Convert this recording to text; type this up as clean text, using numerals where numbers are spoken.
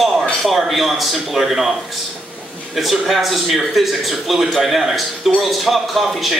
Far, far beyond simple ergonomics. It surpasses mere physics or fluid dynamics. The world's top coffee chain.